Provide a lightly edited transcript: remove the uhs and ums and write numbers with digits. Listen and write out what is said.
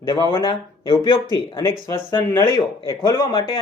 દવાઓના એ ઉપયોગથી અનેક શ્વસન નળીઓ એ ખોલવા માટે.